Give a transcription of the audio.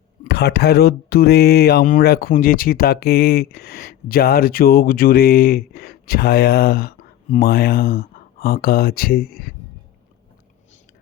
ঠাঠা রোদ্দুরে আমরা খুঁজেছি তাকে, যার চোখ জুড়ে ছায়া মায়া আঁকা আছে।